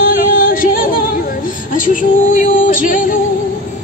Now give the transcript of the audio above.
Жена, а чужую жену.